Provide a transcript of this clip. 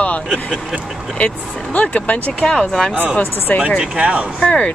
Wrong. It's, look, a bunch of cows, and I'm supposed to say herd. A bunch of cows. Herd.